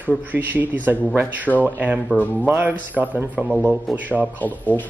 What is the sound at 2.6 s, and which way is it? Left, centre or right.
Speech, right.